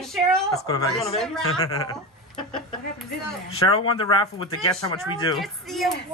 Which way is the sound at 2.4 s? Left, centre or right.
Centre.